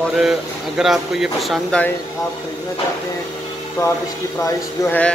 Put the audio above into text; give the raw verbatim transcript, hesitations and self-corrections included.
और अगर आपको ये पसंद आए, आप ख़रीदना चाहते हैं, तो आप इसकी प्राइस जो है।